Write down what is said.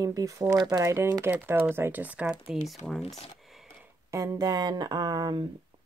Before, but I didn't get those. I just got these ones. And then